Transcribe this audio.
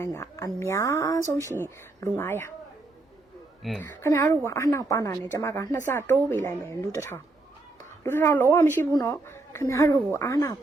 ကအများဆုံးရှိရင်လူ900 ခင်ဗျားတို့ကအာနာပါနာနဲ့ကျမကနှစ်ဆတိုးပေးလိုက်မယ်လူတစ်ထောင်လူတစ်ထောင်လုံးဝမရှိဘူးနော်ခင်ဗျားတို့ကိုအာနာ။